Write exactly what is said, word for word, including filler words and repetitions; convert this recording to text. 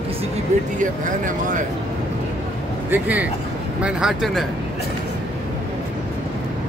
किसी की बेटी है, बहन है, माँ है। देखें, मैनहट्टन है।